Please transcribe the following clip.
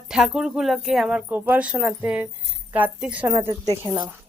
ঠাকুরগুলোকে আমার গোপাল সোনাতে, কার্তিক সোনাতে দেখে নাও।